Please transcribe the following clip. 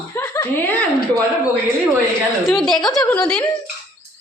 হ্যাঁ, উল্টো পাল্টা বকে গেলেই হয়ে গেল। তুমি দেখেছো কোনোদিন?